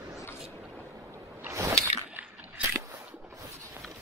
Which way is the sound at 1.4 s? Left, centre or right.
Right.